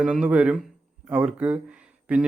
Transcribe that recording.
11 പേരും അവർക്ക്.